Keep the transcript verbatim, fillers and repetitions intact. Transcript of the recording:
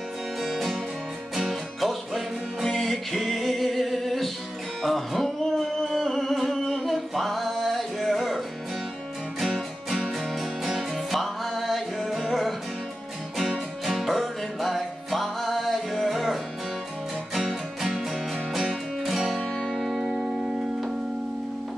'Cause when we kiss, uh-huh, fire, fire, burning like fire.